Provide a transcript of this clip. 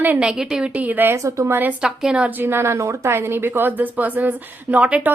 Negativity ಇದೆ. So ತುಂಬಾನೇ stuck ಎನರ್ಜಿನ ನಾನು ನೋಡ್ತಾ ಇದ್ದೀನಿ, because this person is not at all.